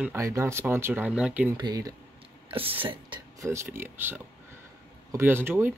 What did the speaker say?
I am not sponsored. I'm not getting paid a cent for this video. So, hope you guys enjoyed.